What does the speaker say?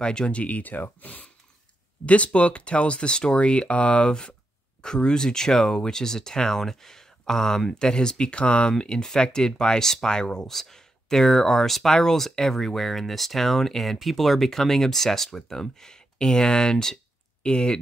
by Junji Ito. This book tells the story of Kurouzu-cho, which is a town that has become infected by spirals. There are spirals everywhere in this town, and people are becoming obsessed with them. And it